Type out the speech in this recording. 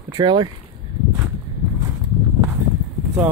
The trailer. So